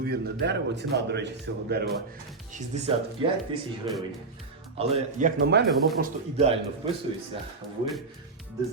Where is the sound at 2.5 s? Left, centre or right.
Right.